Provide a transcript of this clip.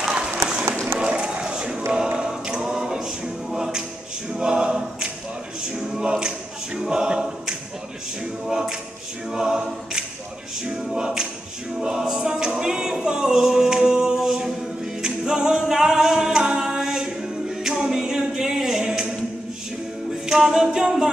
So before the light, call me again with all of your might.